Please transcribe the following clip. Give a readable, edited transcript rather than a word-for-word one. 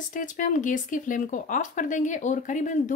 stage पे हम gas की फ्लेम को ऑफ कर देंगे और करीबन 2